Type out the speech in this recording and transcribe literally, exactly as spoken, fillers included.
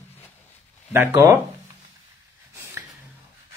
D'accord?